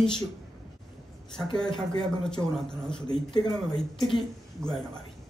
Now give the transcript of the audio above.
酒は百薬の長なんてのは嘘で、一滴飲めば一滴具合が悪い。